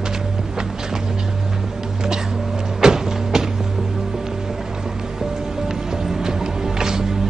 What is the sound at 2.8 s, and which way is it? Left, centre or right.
Music, centre.